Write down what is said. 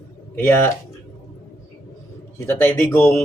Kaya si Tatay Digong.